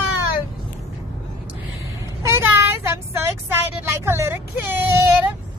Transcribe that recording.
Hey guys, I'm so excited like a little kid.